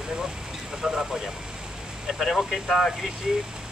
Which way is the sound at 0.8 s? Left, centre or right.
Centre.